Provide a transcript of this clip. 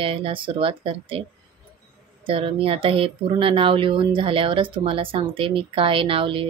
लिहायला सुरुवात करते. तर मी आता हे पूर्ण नाव लिहून झाल्यावरच तुम्हाला सांगते मी काय नाव.